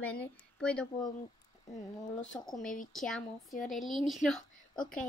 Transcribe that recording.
Bene, poi dopo non lo so come vi chiamo, fiorellini, no? Ok.